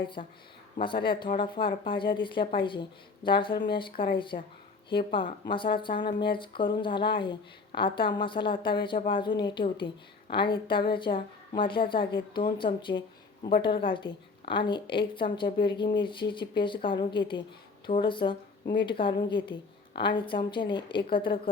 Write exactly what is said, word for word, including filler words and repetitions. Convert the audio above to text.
मसाल्यात थोडाफार भाज्या दिसल्या पाहिजे. जाडसर मॅश करायचा. हे पहा, मसाला चांगला मॅश करून झाला आहे. आता मसाला तव्याच्या बाजूने ठेवते आणि तव्याच्या मधल्या जागेत दोन चमचे बटर घालते आणि एक चमचा बेडगी मिरचीची पेस्ट घालून घेते. थोडंसं मीठ घालून घेते आणि चमच्याने एकत्र.